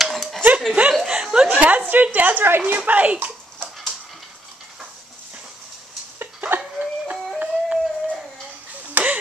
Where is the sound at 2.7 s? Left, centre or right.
Right.